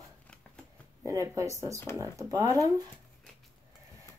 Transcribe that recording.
Then I place this one at the bottom.